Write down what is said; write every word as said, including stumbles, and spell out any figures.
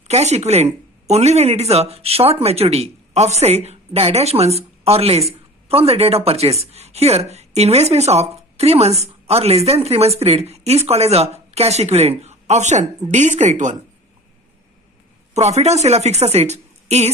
Cash equivalent only when it is a short maturity of say dash months or less from the date of purchase. Here, investments of three months or less than three months period is called as a cash equivalent. Option D is correct one. Profit on sale of fixed assets is.